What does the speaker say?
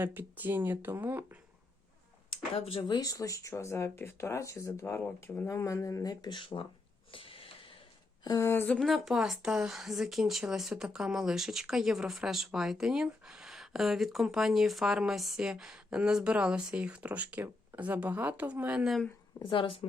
Під тіні, тому так вже вийшло, що за 1,5 чи за 2 роки вона в мене не пішла. Зубна паста закінчилась, отака малишечка Eurofresh Whitening від компанії Farmasi. Назбиралося їх трошки забагато в мене. Зараз ми